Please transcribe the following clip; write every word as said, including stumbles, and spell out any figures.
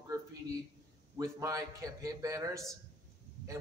Graffiti with my campaign banners.